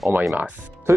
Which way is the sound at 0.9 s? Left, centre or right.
Right.